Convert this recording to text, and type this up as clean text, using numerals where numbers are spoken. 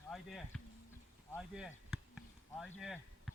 Haydi. Haydi. Haydi.